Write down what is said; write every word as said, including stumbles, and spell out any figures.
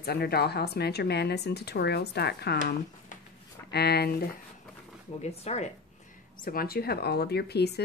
It's under Dollhouse Miniature Madness and Tutorials dot com, and we'll get started. So once you have all of your pieces,